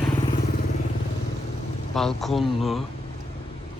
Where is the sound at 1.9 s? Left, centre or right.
Centre.